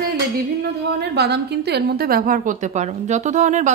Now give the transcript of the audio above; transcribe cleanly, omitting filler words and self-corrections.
চাইলে বিভিন্ন ধরনের বাদাম কিন্তু এর মধ্যে ব্যবহার করতে পারো, যত ধরনের।